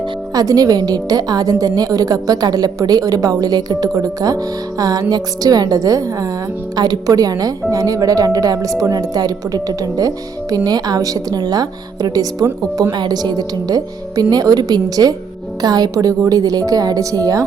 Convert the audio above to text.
അതിന് വേണ്ടിയിട്ട് ആദ്യം തന്നെ ഒരു കപ്പ് കടലപ്പൊടി ഒരു ബൗളിലേക്ക് ഇട്ട് കൊടുക്കുക. നെക്സ്റ്റ് വേണ്ടത് അരിപ്പൊടിയാണ്. ഞാൻ ഇവിടെ 2 ടേബിൾ സ്പൂൺ എടുത്ത് അരിപ്പൊടി ഇട്ടിട്ടുണ്ട്. പിന്നെ ആവശ്യത്തിനുള്ള ഒരു ടീസ്പൂൺ ഉപ്പും ആഡ് ചെയ്തിട്ടുണ്ട്. പിന്നെ ഒരു പിഞ്ച് കായപ്പൊടി കൂടി ഇതിലേക്ക് ആഡ് ചെയ്യുക.